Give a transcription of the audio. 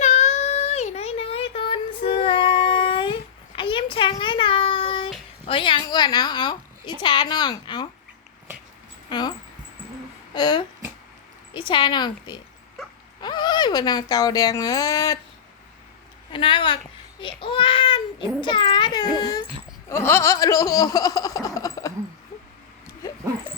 น้อยน้อยน้อยคนสวยอายิ้มแฉ่งให้หน่อย โอ้ยยังอ้วนเอาเอาอิจฉาน้องเอา เอา เออ อิจฉาน้องติ โอ้ยบนนางเกาแดงเมิด ไอ้น้อยบอกอีอ้วนอิจฉาเด้อโอ้โอ้โอ้ลูก